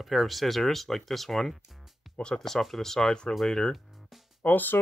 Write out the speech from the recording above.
A pair of scissors like this one. We'll set this off to the side for later. Also,